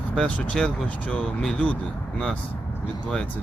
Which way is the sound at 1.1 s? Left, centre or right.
Centre.